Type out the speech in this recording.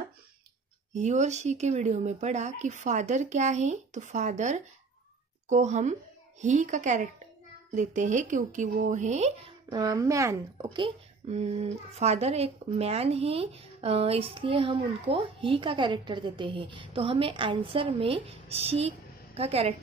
ही और शी के वीडियो में पढ़ा कि फादर क्या है, तो फादर को हम ही का कैरेक्टर देते हैं क्योंकि वो है man. Okay, father एक मैन है, इसलिए हम उनको ही का कैरेक्टर देते हैं। तो हमें आंसर में शी का कैरेक्टर।